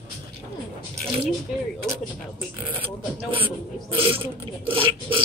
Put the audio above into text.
And he's very open about being the devil, but no one believes him, including the detective.